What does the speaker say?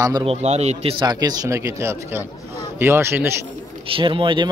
Tandir boblari 708 shunday ketyapti ekan. Yosh endi shermoy deyman.